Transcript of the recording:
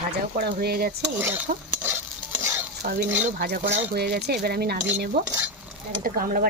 ভাজাও করা হয়ে গেছে। এই দেখো সয়াবিনগুলো ভাজা করাও হয়ে গেছে। এবার আমি নামিয়ে নেব। একটা গামলা।